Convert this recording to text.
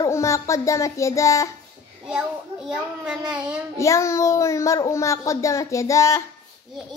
ما قدمت يداه. يوم ما ينظر المرء ما قدمت يداه.